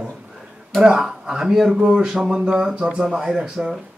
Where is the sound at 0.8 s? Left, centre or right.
Centre.